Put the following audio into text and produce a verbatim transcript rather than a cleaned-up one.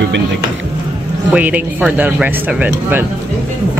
We've been like waiting for the rest of it, but.